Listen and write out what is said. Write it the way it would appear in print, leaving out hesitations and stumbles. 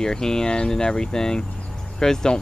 Your hand and everything. Crows don't